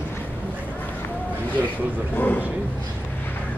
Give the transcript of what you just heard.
Güzel söz.